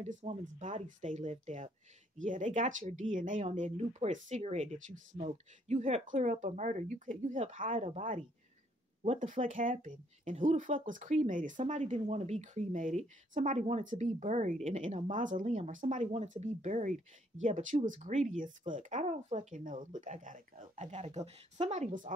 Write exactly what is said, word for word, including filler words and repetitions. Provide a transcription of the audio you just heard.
This woman's body stay left out? Yeah, they got your D N A on that Newport cigarette that you smoked. You helped clear up a murder. You could, you helped hide a body. What the fuck happened? And who the fuck was cremated? Somebody didn't want to be cremated. Somebody wanted to be buried in, in a mausoleum, or somebody wanted to be buried. Yeah, but you was greedy as fuck. I don't fucking know. Look, I gotta go. I gotta go. Somebody was